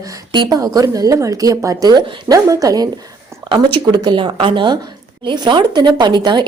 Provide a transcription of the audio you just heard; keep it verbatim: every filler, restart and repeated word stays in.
தீபாவுக்கு ஒரு நல்ல வாழ்க்கையை பார்த்து நாம கல்யாணம் அமைச்சு கொடுக்கலாம். ஆனா ஃப்ராடுத்தனம் பண்ணி தான்.